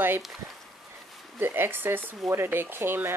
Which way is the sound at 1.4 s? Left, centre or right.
Right.